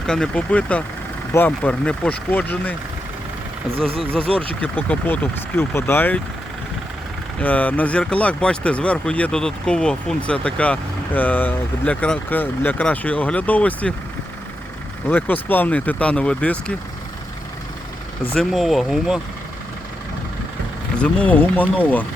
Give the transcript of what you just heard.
Не побита, бампер не пошкоджений, зазорчики по капоту співпадають. На зеркалах, бачите, зверху є додаткова функція така для кращої оглядовості. Легкосплавні титанові диски, зимова гума. Зимова гума нова.